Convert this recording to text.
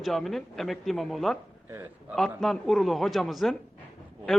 Camii'nin emekli imamı olan Evet, Adnan Urulu hocamızın.